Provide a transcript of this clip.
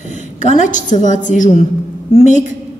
Կանաչ ձվածիրում 1